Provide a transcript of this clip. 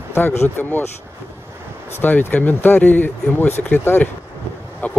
Также ты можешь ставить комментарии, и мой секретарь.